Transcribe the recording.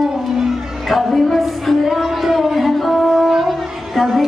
कभी मुस्कुराते हैं वो, कभी।